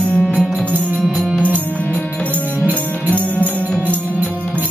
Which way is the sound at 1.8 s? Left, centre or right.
Left.